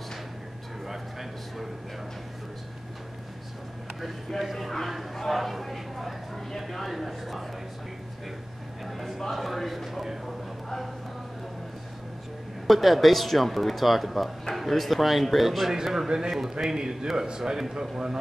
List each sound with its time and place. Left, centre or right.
4.4 s speech: centre
8.8 s a man's voice: centre
12.6 s speech: centre
15.7 s a man's voice: centre